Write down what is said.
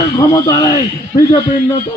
ক্ষমতা নেই বিজেপির নেতা।